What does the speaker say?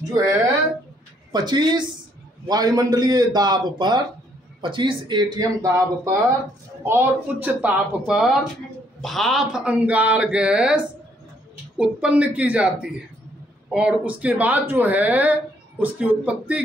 जो है 25 वायुमंडलीय दाब पर, 25 ATM दाब पर और उच्च ताप पर भाप अंगार गैस उत्पन्न की जाती है और उसके बाद जो है उसकी उत्पत्ति।